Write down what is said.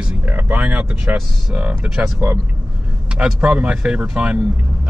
Yeah, buying out the chess club. That's probably my favorite find.